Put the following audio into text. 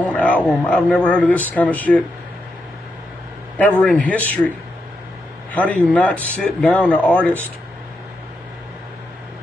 Own album. I've never heard of this kind of shit ever in history. How do you not sit down an artist?